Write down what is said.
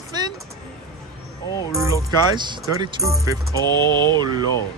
Oh, look, guys, 32.50. Oh, Lord.